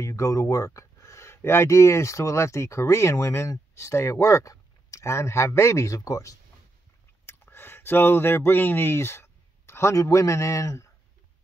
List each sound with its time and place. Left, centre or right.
0.0 s speech: left
7.2 s a sound: left
8.5 s speech: left